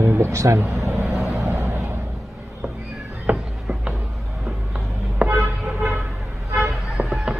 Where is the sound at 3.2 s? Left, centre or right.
Centre.